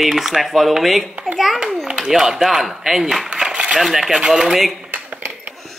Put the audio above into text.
Davisnek való még. Done. Ja, done, ennyi. Nem neked való még.